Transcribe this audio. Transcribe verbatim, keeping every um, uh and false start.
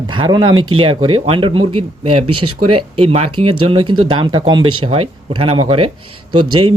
ধারণা আমি ক্লিয়ার করি। ওয়ানডট মুরগির বিশেষ করে এই মার্কিংয়ের জন্য কিন্তু দামটা কম বেশি হয়, ওঠানামা করে। তো যেই